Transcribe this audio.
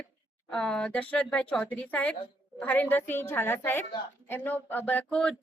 દશરથભાઈ ચૌધરી સાહેબ, હરેન્દ્રસિંહ ઝાલા સાહેબ, એમનો આખો.